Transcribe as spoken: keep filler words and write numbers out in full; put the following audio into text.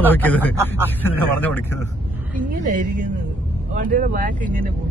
നോക്കിയത്, പറഞ്ഞു കൊടുക്കുന്നത്. ഇങ്ങനെ ഇരിക്കുന്നത് വണ്ടിയുടെ ബാക്ക് ഇങ്ങനെ പോകും.